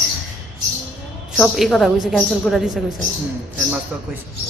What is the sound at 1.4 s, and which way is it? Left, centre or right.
A woman's voice, centre.